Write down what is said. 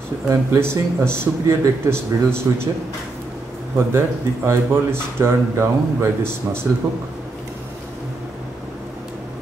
So I am placing a superior rectus bridle suture. For that, the eyeball is turned down by this muscle hook.